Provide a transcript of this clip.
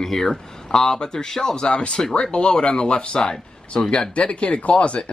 Here, but there's shelves obviously right below it on the left side. So we've got a dedicated closet.